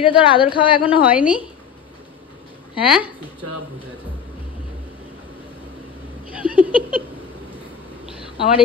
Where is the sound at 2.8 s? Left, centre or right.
Centre.